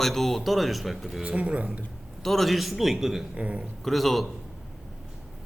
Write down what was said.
해도 떨어질 수가 있거든. 선불은 안 돼. 떨어질 수도 있거든. 어. 그래서.